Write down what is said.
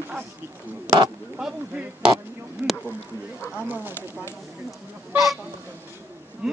Pas bouger.